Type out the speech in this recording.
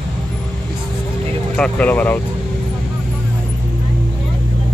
Kako je dobar auto.